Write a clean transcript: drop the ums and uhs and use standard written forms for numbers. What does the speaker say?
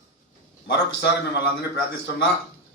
మరొకసారి మిమ్మల్ని అందరినీ ప్రార్థిస్తున్నా.